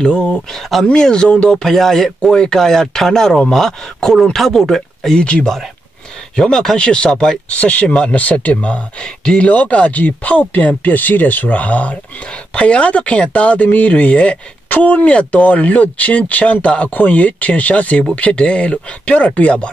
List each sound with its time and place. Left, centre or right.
0.0 s speech: left
0.5 s speech: centre
0.9 s speech: centre
1.7 s speech: centre
5.1 s speech: left
6.3 s speech: centre
6.8 s speech: left
7.4 s speech: left
7.9 s speech: left
8.2 s speech: left
9.0 s speech: left
9.5 s speech: left
14.7 s speech: left